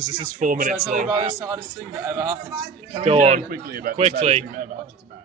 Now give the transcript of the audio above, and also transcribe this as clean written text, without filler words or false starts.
This is 4 minutes long. About the saddest thing that ever happened to me? Go on. Quickly about Quickly. The saddest thing that ever happened to Matt.